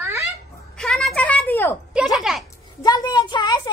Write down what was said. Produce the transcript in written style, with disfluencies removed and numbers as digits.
खाना चढ़ा दियो। ठीक है। जल्दी एक छै।